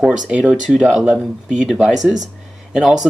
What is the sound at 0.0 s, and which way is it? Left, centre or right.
Speech, centre.